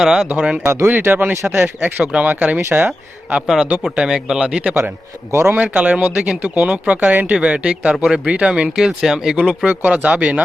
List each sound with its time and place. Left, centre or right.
0.0 s speech: centre
0.6 s speech: right
0.9 s speech: right
2.2 s speech: right
3.4 s speech: centre
5.3 s speech: right
5.5 s speech: centre
9.6 s speech: right